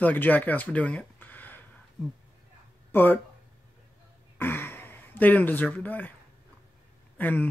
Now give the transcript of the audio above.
Feel like a jackass for doing it. But they didn't deserve to die. And